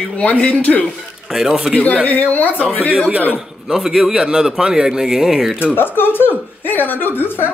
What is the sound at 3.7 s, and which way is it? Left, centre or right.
A man's voice, centre.